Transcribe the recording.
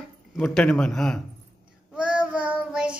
मोठ्याने म्हण. हां. व व.